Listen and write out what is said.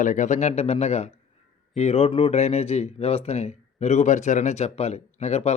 గతం కంటే మిన్నగా ఈ రోడ్లు, డ్రైనేజీ వ్యవస్థని మెరుగుపరిచారనే చెప్పాలి. నగరపాలక.